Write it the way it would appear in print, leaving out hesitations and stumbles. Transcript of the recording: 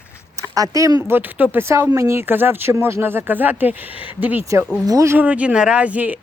А тим, от хто писав мені, казав, чи можна заказати, дивіться, в Ужгороді наразі.